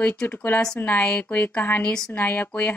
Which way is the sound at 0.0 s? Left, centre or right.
Left.